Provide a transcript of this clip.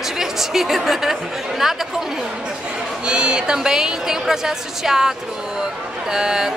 Divertida, nada comum. E também tem um projeto de teatro.